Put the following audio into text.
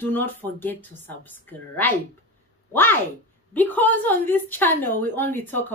Do not forget to subscribe. Why? Because on this channel we only talk